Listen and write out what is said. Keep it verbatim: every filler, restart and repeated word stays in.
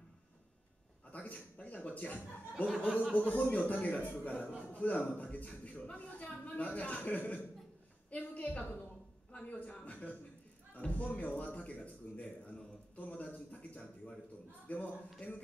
あ、竹ちゃん、竹ちゃんこっちや。僕、僕、僕本名竹がつくから、普段は竹ちゃんって言われる。まみおちゃん、まみおちゃん。M 計画のまみおちゃん。あの本名は竹がつくんで、あの友達に竹ちゃんって言われると思うんです。でも M